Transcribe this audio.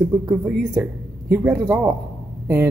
The Book of Ether. He read it all. And